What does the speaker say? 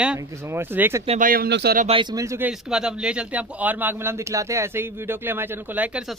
Thank you so much. तो देख सकते हैं भाई हम लोग सौरभ भाई से मिल चुके हैं। इसके बाद अब ले चलते हैं आपको और माघ मेला दिखलाते हैं। ऐसे ही वीडियो के लिए हमारे चैनल को लाइक करें।